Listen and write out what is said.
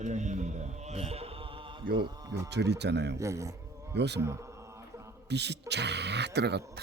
촬영했는데 요 절 있잖아요. 예, 예. 요새 뭐 빛이 쫙 들어가.